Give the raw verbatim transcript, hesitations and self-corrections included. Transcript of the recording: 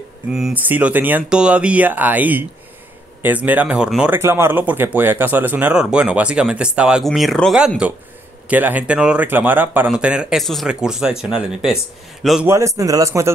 Si lo tenían todavía ahí, es mera mejor no reclamarlo porque puede causarles un error. Bueno, básicamente estaba Gumi rogando que la gente no lo reclamara para no tener estos recursos adicionales, mi pez. Los wallets tendrán las cuentas.